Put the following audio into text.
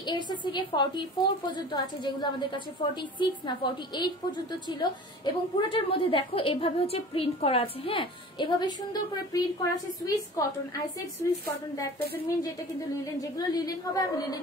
8 থেকে 44 পর্যন্ত আছে, যেগুলো আমাদের কাছে 46 না 48 পর্যন্ত ছিল। এবং পুরোটার মধ্যে দেখো এভাবে হচ্ছে প্রিন্ট করা আছে, হ্যাঁ, এভাবে সুন্দর করে প্রিন্ট করা আছে। Swiss cotton, I said Swiss cotton, that doesn't mean যেটা কিন্তু লিলেন। যেগুলো লিলেন হবে আমি লিলেন।